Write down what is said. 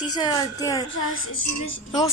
Sí se O sea, No.